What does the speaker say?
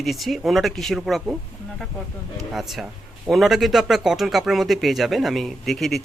দিচ্ছি। ওনাটা কিসের উপর আপু? ওনাটা কটন। আচ্ছা, ওনাটা কিন্তু আপনার কটন কাপড়ের মধ্যে পেয়ে যাবেন। আমি দেখিয়ে দিচ্ছি।